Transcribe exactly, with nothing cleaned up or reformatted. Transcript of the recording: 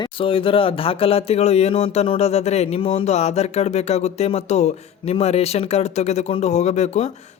So ಇದರ ದಾಖಲಾತಿಗಳು ಏನು ಅಂತ ನೋಡೋದಾದರೆ, ನಿಮ್ಮ ಒಂದು ಆಧಾರ್ ಕಾರ್ಡ್ ಬೇಕಾಗುತ್ತೆ ಮತ್ತು ನಿಮ್ಮ ರೇಷನ್ ಕಾರ್ಡ್ ತೆಗೆದುಕೊಂಡು ಹೋಗಬೇಕು.